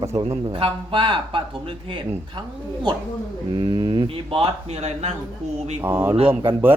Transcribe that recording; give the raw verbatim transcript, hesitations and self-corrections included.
ประถมนำด้วย คำว่าปฐมนิเทศ อืม ทั้งหมด อืม มีบอสมีอะไรนั่งครูมีครู อ๋อร่วมกันเบิด